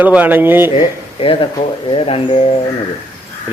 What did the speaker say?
വേണമെങ്കിൽ. ଏ ଦେଖ, ଏ 2 ନେବେ।